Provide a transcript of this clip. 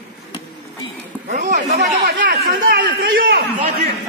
Хорош, давай, давай, мяч, погнали, втроем!